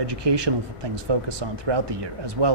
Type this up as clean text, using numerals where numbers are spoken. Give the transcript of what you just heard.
Educational things focus on throughout the year, as well.